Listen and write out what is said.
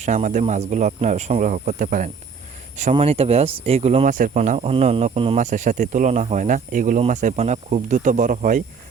আমাদের মাছগুলো আপনারা সংগ্রহ করতে পারেন। সম্মানিত ব্যাস, এইগুলো মাছের পোনা অন্য অন্য কোনো মাছের সাথে তুলনা হয় না। এগুলো মাছের পোনা খুব দ্রুত বড় হয়।